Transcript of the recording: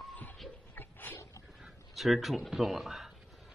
其实中了。